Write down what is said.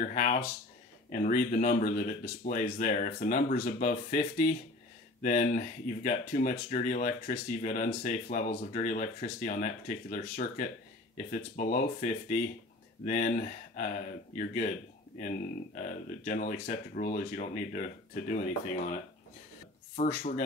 Your house and read the number that it displays there. If the number's above 50, then you've got too much dirty electricity, you've got unsafe levels of dirty electricity on that particular circuit. If it's below 50, then you're good. And the generally accepted rule is you don't need to do anything on it. First, we're going